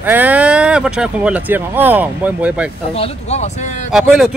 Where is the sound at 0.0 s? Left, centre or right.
Centre.